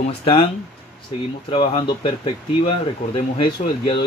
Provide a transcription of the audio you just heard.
¿Cómo están? Seguimos trabajando perspectiva, recordemos eso. El día de hoy.